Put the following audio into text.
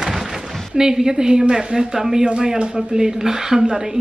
Ni fick inte hänga med på detta, men jag var i alla fall på Lidl och handlade.